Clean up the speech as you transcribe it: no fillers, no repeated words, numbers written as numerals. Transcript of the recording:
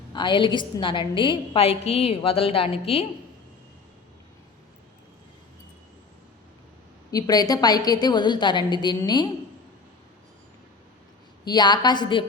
వెలిగిస్తున్నారండి పైకి వదలడానికి. ఇప్పుడైతే పైకి అయితే వదులుతారండి దీన్ని. ఈ ఆకాశ దీపం.